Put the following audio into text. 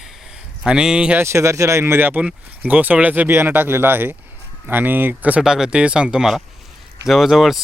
आणि ह्या शेजारच्या लाईनमध्ये आपण गोसावळ्याचं बियाणं टाकलेलं आहे आणि कसं टाकलं ते सांगतो मला. जवळजवळ.